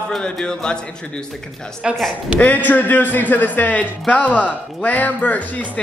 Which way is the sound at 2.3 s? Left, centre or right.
Centre.